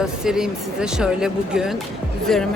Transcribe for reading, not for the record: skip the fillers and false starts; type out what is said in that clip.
Göstereyim size şöyle bugün üzerime.